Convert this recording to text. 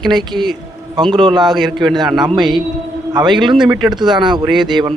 ஆக்கினைக்கு பங்குள்ளவர்களாக இருக்க வேண்டியதான நம்மை அவைகளிலிருந்து மீட்டெடுத்ததான ஒரே தேவன்.